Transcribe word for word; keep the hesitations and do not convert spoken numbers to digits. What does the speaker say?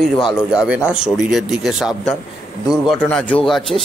ভালো যাবে না, শরীরের দিকে সাবধান। দুর্ঘটনা যোগ আছে।